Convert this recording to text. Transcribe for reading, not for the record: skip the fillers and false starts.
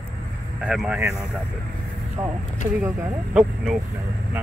I had my hand on top of it. Oh, should we go get it? Nope, no, never. Not.